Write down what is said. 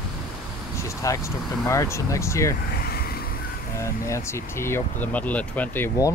She's taxed up to March of next year, and the NCT up to the middle of 21.